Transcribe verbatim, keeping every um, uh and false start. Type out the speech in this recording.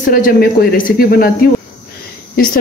तरह जब मैं कोई रेसिपी बनाती हूँ, इस तरह।